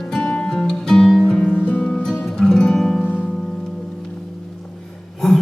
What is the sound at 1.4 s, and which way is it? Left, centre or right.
Music, left.